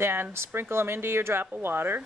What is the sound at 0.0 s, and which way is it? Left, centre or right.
Speech, right.